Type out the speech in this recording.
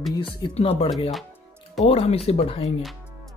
20 इतना बढ़ गया और हम इसे बढ़ाएंगे।